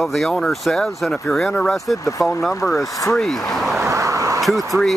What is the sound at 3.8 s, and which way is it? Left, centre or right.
Vehicle, right.